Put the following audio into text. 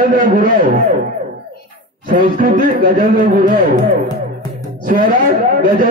Gurav, संस्कृती गजेंद्र गुरव, स्वरा.